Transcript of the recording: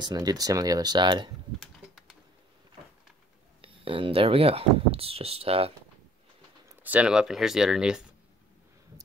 And then do the same on the other side. And there we go. It's just stand them up, and here's the underneath.